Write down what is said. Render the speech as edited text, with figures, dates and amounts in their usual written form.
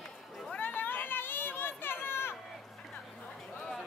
¡Órale, órale ahí, búsquelo!